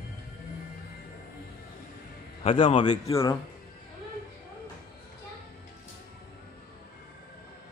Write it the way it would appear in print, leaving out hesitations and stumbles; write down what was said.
Hadi ama bekliyorum.